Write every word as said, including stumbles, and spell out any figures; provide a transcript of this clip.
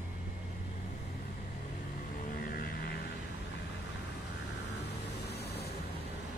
(no speech)